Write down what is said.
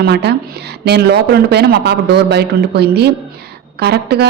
అనమాట. నేను లోపల ఉండిపోయాను, మా పాప డోర్ బయట ఉండిపోయింది. కరెక్ట్గా.